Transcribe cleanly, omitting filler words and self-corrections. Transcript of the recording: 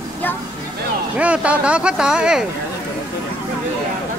有。没有打打，快打哎！